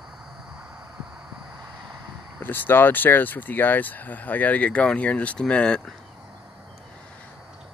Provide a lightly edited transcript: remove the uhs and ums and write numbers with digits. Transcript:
I just thought I'd share this with you guys. I gotta get going here in just a minute.